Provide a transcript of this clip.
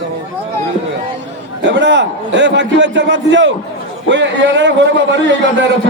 এবারে এ ফাঁকি বাচ্চার বাতি যাও, ওই এরা করে বাবারই এই বাচ্চা।